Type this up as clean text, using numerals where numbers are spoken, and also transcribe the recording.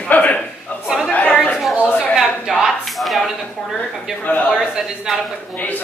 Some of the cards will also have dots down in the corner of different colors that is not applicable to this.